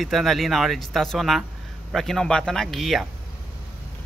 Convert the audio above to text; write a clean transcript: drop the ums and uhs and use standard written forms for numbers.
Ali na hora de estacionar, para que não bata na guia.